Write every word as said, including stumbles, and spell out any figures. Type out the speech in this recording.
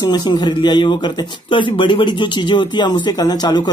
Machine खरीद लिया, ये वो करते हैं। तो ऐसी बड़ी बड़ी जो चीजें होती है हम उसे करना चालू कर।